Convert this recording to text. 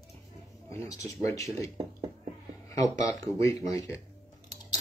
And that's just red chilli. How bad could we make it?